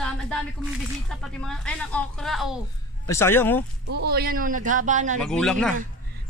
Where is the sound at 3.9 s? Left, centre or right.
Right.